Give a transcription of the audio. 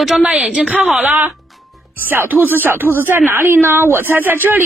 睁大眼睛看好了，小兔子，小兔子在哪里呢？我猜在这里。